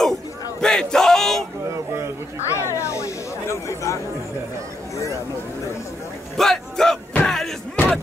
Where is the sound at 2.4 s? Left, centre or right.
Left.